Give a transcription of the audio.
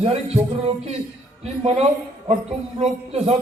छोकरे लोग की टीम बनाओ और तुम लोग के साथ।